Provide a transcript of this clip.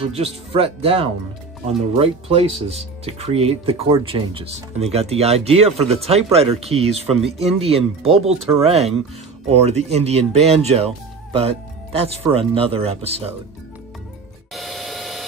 Would just fret down on the right places to create the chord changes. And they got the idea for the typewriter keys from the Indian Bulbul Tarang, or the Indian banjo, but that's for another episode.